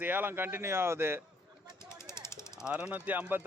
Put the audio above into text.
ஏலம் கண்டினியூ ஆகுது. 650.